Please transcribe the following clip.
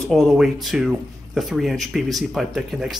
All the way to the 3-inch PVC pipe that connects